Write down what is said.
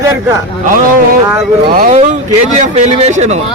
KGF elevation.